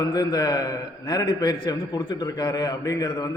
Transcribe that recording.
வந்து இந்த நேரடி பயிற்சியை வந்து கொடுத்துட்டு இருக்காரு அப்படிங்கிறது வந்து.